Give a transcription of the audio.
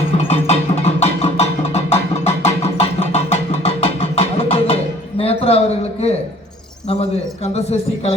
அடுத்தது நேத்ரா அவர்களுக்கு நமது கந்தசஷ்டி கலை.